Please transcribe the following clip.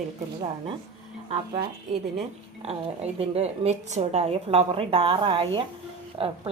നിൽക്കുന്നതാണ്. അപ്പം ഇതിന്റെ മെച്ചുവേർഡായ ഫ്ലവർ ഇടാറായ.